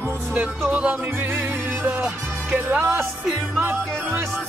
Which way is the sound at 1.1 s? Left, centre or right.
Right.